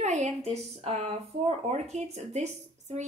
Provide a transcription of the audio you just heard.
I have this four orchids. These three